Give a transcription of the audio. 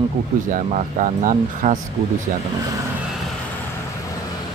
Kudus ya, makanan khas Kudus ya teman-teman.